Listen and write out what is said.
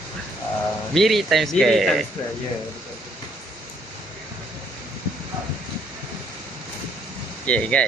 Miri Times Square. Miri Times Square, ya, betul. Okay guys.